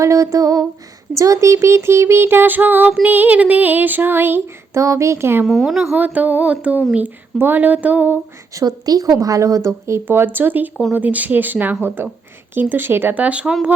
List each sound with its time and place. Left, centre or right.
0.0 s a sound: right
3.1 s female singing: right
4.7 s a woman's voice: right
5.5 s speech: centre
5.9 s female singing: right
7.3 s female singing: right
9.1 s a woman's voice: right
10.1 s female singing: right
12.5 s speech: right
13.1 s speech: right